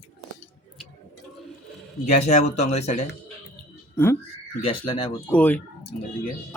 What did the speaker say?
গ্যাসে আবো তো আমার সাইডে। হুম। গ্যাস লাইনে আবো। কই? দিকে।